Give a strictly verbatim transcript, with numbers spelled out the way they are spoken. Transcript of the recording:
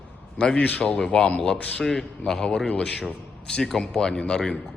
Навішали вам лапши, наговорили, що всі компанії на ринку.